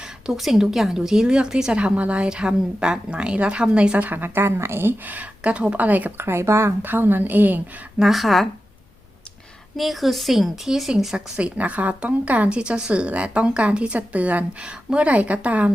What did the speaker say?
ทุกสิ่งทุกอย่างอยู่ที่เลือกที่จะทำอะไรทำแบบไหน และทำในสถานการณ์ไหน กระทบอะไรกับใครบ้างเท่านั้นเองนะคะ นี่คือสิ่งที่สิ่งศักดิ์สิทธิ์นะคะ ต้องการที่จะสื่อและต้องการที่จะเตือน เมื่อใดก็ตาม